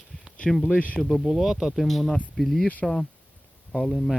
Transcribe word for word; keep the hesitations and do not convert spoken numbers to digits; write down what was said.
Чим ближче до болота, тим вона спіліша, але менше.